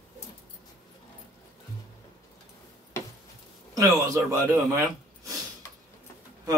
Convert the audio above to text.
Oh, how's everybody doing, man?